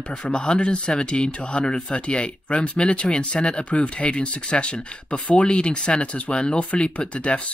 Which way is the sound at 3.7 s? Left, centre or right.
Left.